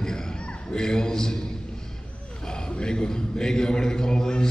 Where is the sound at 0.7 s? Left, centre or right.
Centre.